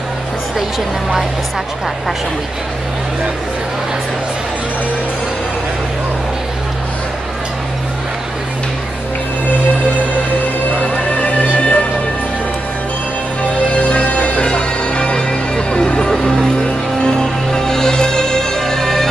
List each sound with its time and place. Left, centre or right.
11.1 s music: left
13.4 s music: left
14.5 s music: left
15.1 s music: left